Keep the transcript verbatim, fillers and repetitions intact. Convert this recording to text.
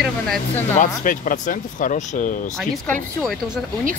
Цена. двадцать пять процентов хорошая скидка. Они сказали, все, это уже у них.